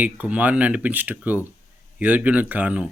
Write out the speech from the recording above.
నీ కుమారుని నడిపించుటకు యోగ్యుని కాను.